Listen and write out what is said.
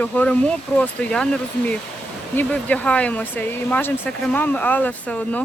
Горимо просто, я не розумію. Ніби вдягаємося і мажемося кремами, але все одно.